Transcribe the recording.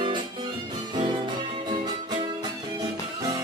(no speech)